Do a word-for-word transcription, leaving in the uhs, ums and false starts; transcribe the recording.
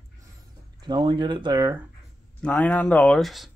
You can only get it there. ninety-nine dollars.